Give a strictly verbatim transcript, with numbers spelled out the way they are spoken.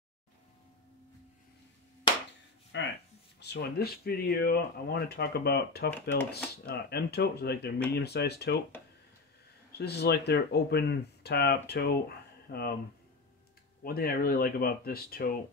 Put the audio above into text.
Alright, so in this video I want to talk about ToughBuilt's uh, M-Tote, so like their medium-sized tote. So this is like their open top tote. Um, one thing I really like about this tote